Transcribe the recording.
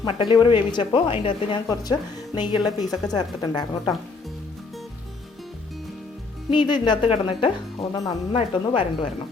Mutton liver വേവിച്ചപ്പോൾ അതിന്റെ അകത്ത് ഞാൻ കുറച്ച് നെയ്യുള്ള പീസൊക്കെ ചേർത്തിട്ടുണ്ടായിരുന്നു കേട്ടോ. ഇനി ഇത് ഇതിന്റെ അകത്ത് കിടന്നിട്ട് ഒന്ന് നന്നായിട്ടൊന്ന് വരണ്ട് വരണം.